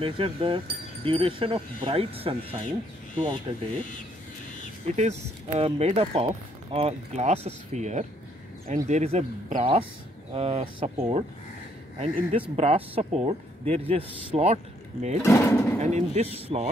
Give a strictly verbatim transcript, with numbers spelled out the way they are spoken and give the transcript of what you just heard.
Measure the duration of bright sunshine throughout a day. It is uh, made up of a glass sphere, and there is a brass uh, support, and in this brass support there is a slot made, and in this slot.